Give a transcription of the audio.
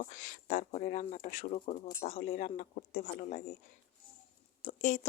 তারপরে রান্নাটা শুরু করব, তাহলে রান্না করতে ভালো লাগে। তো এই তো।